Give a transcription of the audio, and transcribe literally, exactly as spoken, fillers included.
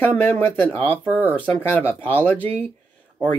Come in with an offer or some kind of apology, or